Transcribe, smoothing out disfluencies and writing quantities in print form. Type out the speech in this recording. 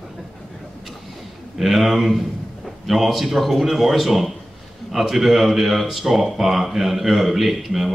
Ja, situationen var ju sån att vi behövde skapa en överblick med.